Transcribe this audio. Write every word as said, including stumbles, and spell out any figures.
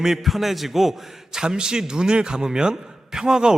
편해지고 잠시 눈을 감으면 평화가.